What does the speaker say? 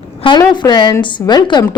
Hello friends, welcome to.